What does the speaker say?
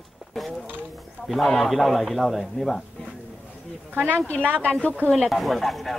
กินเหล้าอะไรกินเหล้าอะไรกินเหล้าอะไรนี่ป่ะ เขานั่งกินเหล้ากันทุกคืนเลย